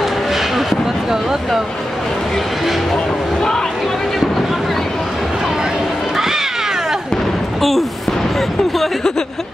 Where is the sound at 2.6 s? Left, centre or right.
Centre.